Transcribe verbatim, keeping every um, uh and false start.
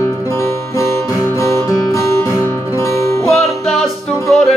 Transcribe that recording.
Guarda sto cuore.